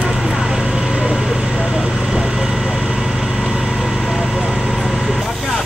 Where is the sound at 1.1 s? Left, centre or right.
Centre.